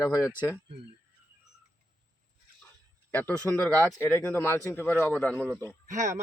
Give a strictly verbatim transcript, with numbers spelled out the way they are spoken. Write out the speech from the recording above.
হয়ে যাচ্ছে। এত সুন্দর গাছ, এটাই কিন্তু মালচিং পেপারের অবদান মূলত। হ্যাঁ।